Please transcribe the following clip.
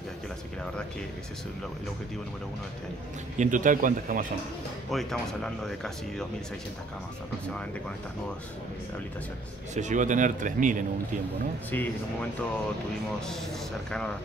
Así que la verdad es que ese es el objetivo número uno de este año. ¿Y en total cuántas camas son? Hoy estamos hablando de casi 2.600 camas aproximadamente con estas nuevas habilitaciones. Se llegó a tener 3.000 en un tiempo, ¿no? Sí, en un momento tuvimos cercano a